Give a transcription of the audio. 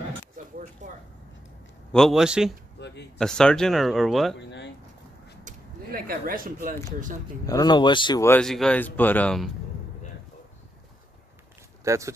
That's the worst part. What was she? A sergeant or what? Like a Russian plunge or something. I don't know what she was, you guys, but that's what.